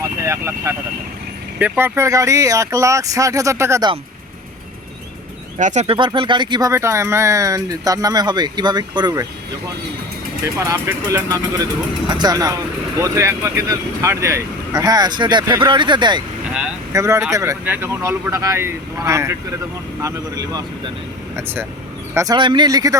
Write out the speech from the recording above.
আছে 1,60,000 টাকা। Paper fail গাড়ি 1,60,000 টাকা দাম। আচ্ছা, পেপার ফেল গাড়ি কীভাবে মানে তার নামে হবে, কিভাবে করবে? যখন পেপার আপডেট করলে নামে করে দেবো। আচ্ছা, না। বছরে একবার কিন্তু ছাড় দেয়। হ্যাঁ, সে দেয়, ফেব্রুয়ারিতে দেয়। হ্যাঁ। ফেব্রুয়ারিতে। ছাড় যখন দেয় তখন অল্প টাকায় তোমার আপডেট করে তখন নামে করে নেবো, অসুবিধা নেই। আচ্ছা, তাছাড়া এমনি লিখিত।